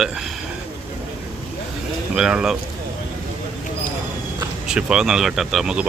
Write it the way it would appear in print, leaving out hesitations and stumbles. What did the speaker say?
വരാനുള്ള ഷിഫ നൽകട്ടെ. അത്ര നമുക്ക്.